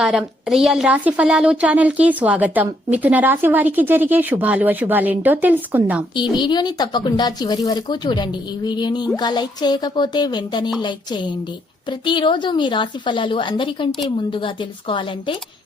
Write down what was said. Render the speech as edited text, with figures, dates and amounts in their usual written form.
Real రాశి ఫలాలు channel కి స్వాగతం. మిథున రాశి వారికి జరిగే శుభాలు అశుభాలేంటో తెలుసుకుందాం. ఈ వీడియోని తప్పకుండా చివరి వరకు చూడండి. ఈ వీడియోని ఇంకా లైక్ చేయకపోతే వెంటనే లైక్ చేయండి. ప్రతిరోజు మీ రాశి ఫలాలు అందరికంటే ముందుగా తెలుసుకోవాలంటే